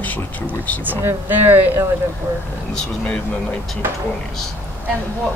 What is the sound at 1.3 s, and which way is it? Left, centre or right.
Speech, right.